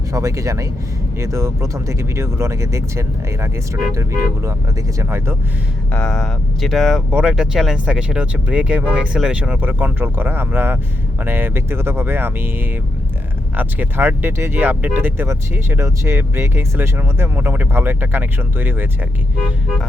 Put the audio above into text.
সবাইকে জানাই, যেহেতু প্রথম থেকে ভিডিওগুলো অনেকে দেখছেন, এর আগে স্টুডেন্টের ভিডিওগুলো আপনারা দেখেছেন হয়তো। যেটা বড় একটা চ্যালেঞ্জ থাকে সেটা হচ্ছে ব্রেক এবং অ্যাক্সেলারেশনের উপরে কন্ট্রোল করা। আমরা মানে ব্যক্তিগতভাবে আমি আজকে থার্ড ডেটে যে আপডেটটা দেখতে পাচ্ছি সেটা হচ্ছে ব্রেক অ্যাক্সেলারেশনের মধ্যে মোটামুটি ভালো একটা কানেকশন তৈরি হয়েছে আর কি।